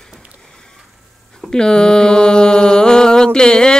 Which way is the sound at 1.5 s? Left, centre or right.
Centre.